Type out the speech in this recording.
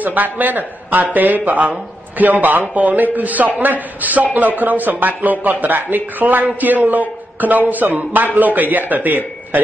សម្បត្តិមែនអត់ទេព្រះអង្គ? ខ្ញុំព្រះអង្គពោលនេះគឺសុខណាស់ សុខនៅក្នុងសម្បត្តិលោកុត្តរៈនេះខ្លាំងជាងលោកក្នុងសម្បត្តិលោកយៈទៅទៀត។